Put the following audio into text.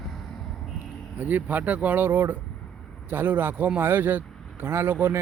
હજી ફાટકવાળો રોડ ચાલુ રાખવામાં આવ્યો છે. ઘણા લોકોને.